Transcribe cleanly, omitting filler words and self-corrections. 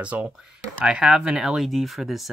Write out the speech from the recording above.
I have an LED for this.